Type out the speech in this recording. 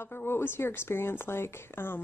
Albert, what was your experience like?